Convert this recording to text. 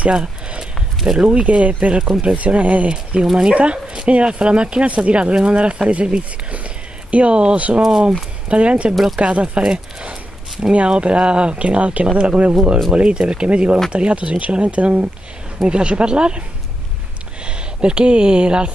Sia per lui che per comprensione di umanità. Quindi Ralph la macchina sta tirando, dobbiamo andare a fare i servizi. Io sono praticamente bloccata a fare la mia opera, chiamatela come volete, perché a me di volontariato sinceramente non mi piace parlare, perché Ralph